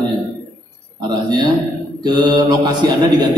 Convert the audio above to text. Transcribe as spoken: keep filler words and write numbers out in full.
Arahnya ke lokasi Anda diganti.